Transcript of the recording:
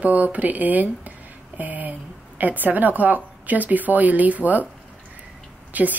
Put it in, and at 7 o'clock, just before you leave work, just